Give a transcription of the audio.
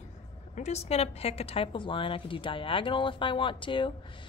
I'm just gonna pick a type of line. I could do diagonal if I want to.